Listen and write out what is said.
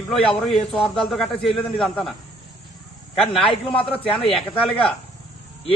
ఇంట్లో ఎవరు ఏ స్వార్థాలతో గట్టా చేయలేదండి ఇదంతా. కానీ నాయకులు మాత్రం చాలా ఎకతాళిగా.